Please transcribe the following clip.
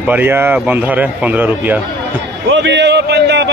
बढ़िया बंधर है 15 रुपया। वो भी।